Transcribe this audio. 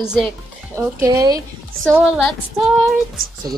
Music. Okay, so let's start.